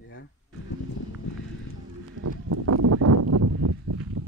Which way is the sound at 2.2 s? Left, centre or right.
Right.